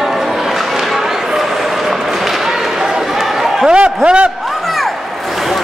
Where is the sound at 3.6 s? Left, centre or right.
Right.